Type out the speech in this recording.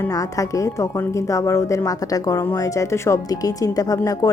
না থাকে তখন কিন্তু আবার ওদের মাথাটা গরম হয়ে যায়। তো সব দিকেই চিন্তাভাবনা করে।